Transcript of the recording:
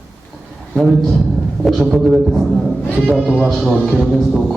Навіть якщо подивитися на цю дату вашого керівництва.